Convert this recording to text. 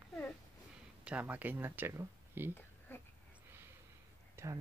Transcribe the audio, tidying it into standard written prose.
うん。じゃあ負けになっちゃうよ。いい？じゃあ。